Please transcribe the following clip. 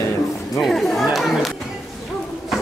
Ну, у меня один.